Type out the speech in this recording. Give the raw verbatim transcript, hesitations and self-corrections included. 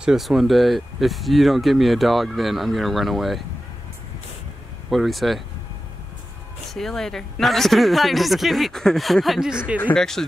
To us one day, if you don't get me a dog, then I'm gonna run away. What do we say? See you later. No, just kidding. I'm just kidding. I'm just kidding. We actually